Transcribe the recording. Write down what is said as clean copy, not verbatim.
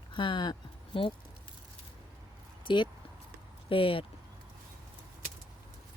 ห้า หก เจ็ด แปด